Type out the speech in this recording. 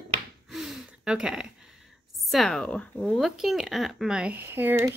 Okay, so looking at my hair